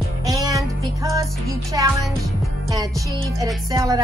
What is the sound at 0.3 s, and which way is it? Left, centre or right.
Music, centre.